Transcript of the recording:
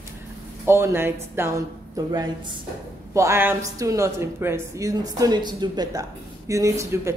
All Night Down the Right. But I am still not impressed. You still need to do better. You need to do better.